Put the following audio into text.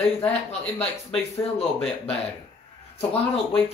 Do that, well, it makes me feel a little bit better. So why don't we